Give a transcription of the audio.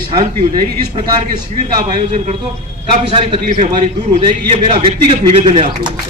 शांति हो जाएगी। इस प्रकार के शिविर का आप आयोजन कर दो, काफी सारी तकलीफें हमारी दूर हो जाएगी। ये मेरा व्यक्तिगत निवेदन है आप लोगों से।